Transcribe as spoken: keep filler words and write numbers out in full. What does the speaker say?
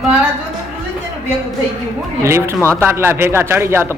મારા જો તો ભૂલી જ ભેગું થઈ ગયું હું ને. લિફ્ટમાં હતા એટલા ભેગા ચડી જાવ તો.